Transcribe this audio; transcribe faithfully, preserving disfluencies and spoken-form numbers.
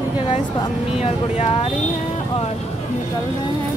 ठीक है गाइस, तो अम्मी और गुड़िया आ रही हैं और निकल रहे हैं।